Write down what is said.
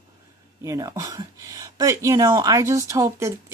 You know. But, you know, I just hope that